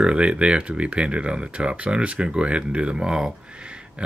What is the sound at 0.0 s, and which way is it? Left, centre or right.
Speech, centre.